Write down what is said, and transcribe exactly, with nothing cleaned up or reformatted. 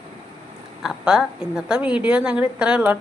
അപ്പം ഇന്നത്തെ വീഡിയോ ഞങ്ങൾ ഇത്രയേ ഉള്ളൂ.